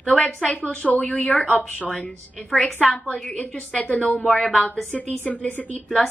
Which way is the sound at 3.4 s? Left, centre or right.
Left.